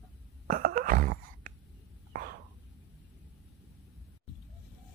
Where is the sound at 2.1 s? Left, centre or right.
Right.